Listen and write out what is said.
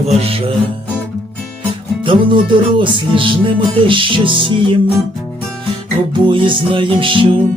Важа. Давно дорослі, жнемо те, що сієм, обоє знаєм, що.